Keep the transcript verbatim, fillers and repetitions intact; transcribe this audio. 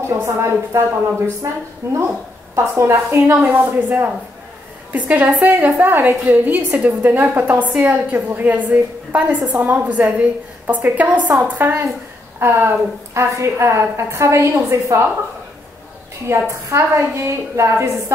Puis on s'en va à l'hôpital pendant deux semaines? Non, parce qu'on a énormément de réserves. Puis ce que j'essaie de faire avec le livre, c'est de vous donner un potentiel que vous réalisez pas nécessairement que vous avez. Parce que quand on s'entraîne à, à, à, à travailler nos efforts, puis à travailler la résistance,